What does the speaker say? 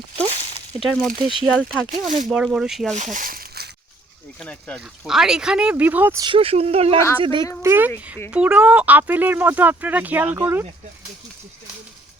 তো এটার মধ্যে শিয়াল থাকে, অনেক বড় বড় শিয়াল থাকে। এখানে একটা আছে। আর এখানে বীভৎস সুন্দর লাগছে দেখতে, পুরো আপেলের মতো। আপনারা খেয়াল করুন।